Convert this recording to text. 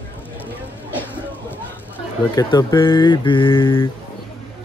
Look at the baby.